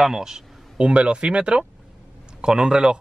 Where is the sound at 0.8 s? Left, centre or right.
Right.